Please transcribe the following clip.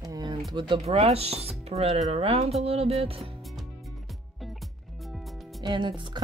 And with the brush, spread it around a little bit. And it's